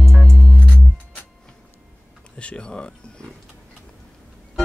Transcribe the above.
That shit hard.